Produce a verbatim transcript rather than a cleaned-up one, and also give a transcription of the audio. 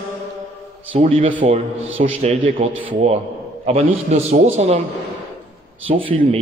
So liebevoll, so stell dir Gott vor. Aber nicht nur so, sondern so viel mehr.